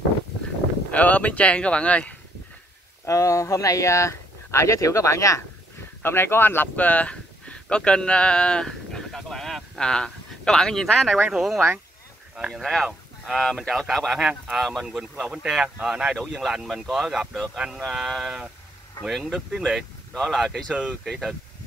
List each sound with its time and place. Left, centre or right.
0.9 s speech: left
3.1 s speech: left
6.0 s speech: left; by 11.1 s centre
11.1 s speech: centre
12.5 s speech: centre